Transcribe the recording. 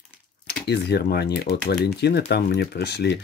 из Германии от Валентины. Там мне пришли